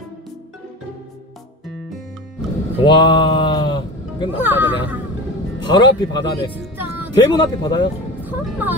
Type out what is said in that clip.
와, 끝났다 그냥. 바로 앞이 바다네. 진짜. 대문 앞이 바다야. 섬.